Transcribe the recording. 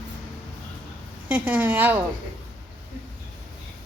આવો.